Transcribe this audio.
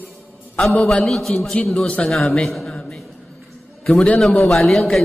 Ambo bali cincin 2,5 ameh. Kemudian ambo balian ka